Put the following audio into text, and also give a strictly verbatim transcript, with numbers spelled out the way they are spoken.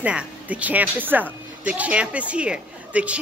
Now, the camp is up. The camp is here. The camp.